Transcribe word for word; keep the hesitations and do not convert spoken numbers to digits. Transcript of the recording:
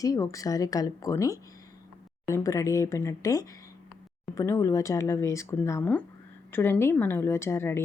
ఒకసారి కలుపుకొని తాలింపు రెడీ అయిపోయినట్టే. తాలింపుని ఉలవచారులో వేసుకుందాము. చూడండి, మన ఉలవచారు రెడీ.